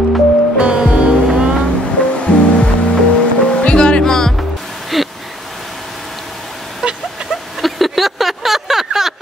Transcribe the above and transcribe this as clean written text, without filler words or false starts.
You got it, Mom.